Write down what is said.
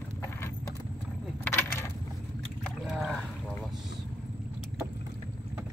Ya, lolos.